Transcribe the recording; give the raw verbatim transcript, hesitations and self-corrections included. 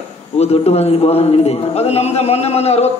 ಓ, ದೊಡ್ಡ ವಾಹನ ವಾಹನ ನಿಮ್ದೆ? ಅದು ನಮ್ದು. ಮೊನ್ನೆ ಮೊನ್ನೆ ಅರವತ್ತು.